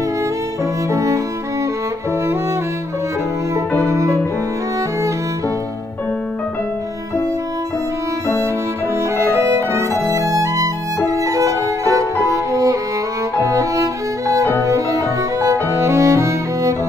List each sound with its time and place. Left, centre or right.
0.9 s music: right
3.9 s music: right
8.9 s music: right
11.1 s violin: right
12.2 s music: right
13.4 s violin: right
14.6 s music: right